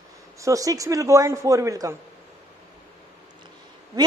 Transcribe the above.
So 6 will go and 4 will come. We